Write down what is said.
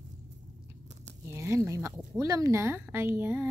Yan, may mauulam na. Ayan.